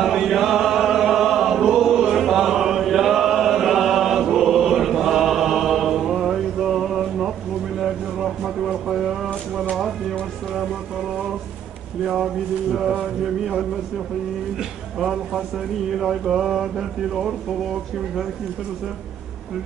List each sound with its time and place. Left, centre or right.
0.0 s choir: centre
8.8 s a sound: centre
15.0 s speech: centre